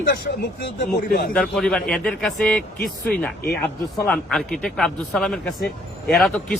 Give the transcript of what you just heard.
মুক্তিযোদ্ধার পরিবার, এদের কাছে কিছুই না। এই আব্দুল সালাম, আর্কিটেক্ট আব্দুল সালামের কাছে এরা তো।